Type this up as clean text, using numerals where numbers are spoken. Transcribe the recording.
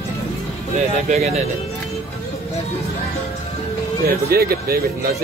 Nih, nih, pengen nih, nih. Begigit, bebek nasi.